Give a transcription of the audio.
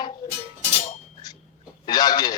যাকে।